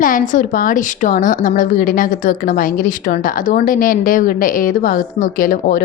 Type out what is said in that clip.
Plants ഒരുപാട് ഇഷ്ടമാണ്. നമ്മുടെ വീടിനകത്ത് വെക്കണ ഭയങ്കര ഇഷ്ടമുണ്ട്. അതുകൊണ്ട് തന്നെ എന്റെ വീടിന്റെ ഏത് ഭാഗത്ത് നോക്കിയാലും ഓരോ